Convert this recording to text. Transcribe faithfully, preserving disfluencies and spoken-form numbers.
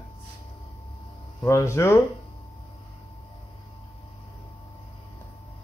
Bonjour.